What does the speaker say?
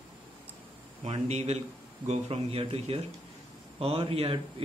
1D will go from here to here, or you